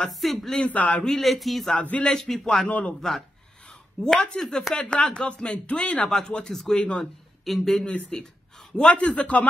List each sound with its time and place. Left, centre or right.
0.1 s speech: centre
0.7 s a man's voice: left
1.2 s speech: centre
1.8 s a man's voice: left
2.1 s speech: centre
2.7 s a man's voice: left
3.2 s a sound: left
4.1 s speech: centre
4.7 s speech: left
6.5 s speech: centre
6.8 s speech: left
7.4 s speech: centre
8.7 s a man's voice: left